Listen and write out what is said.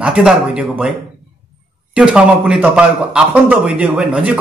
नातेदार भइदिएको भए, त्यो ठाउँमा कुनै तपाईँहरूको आफन्त भइदिएको भए, नजिक।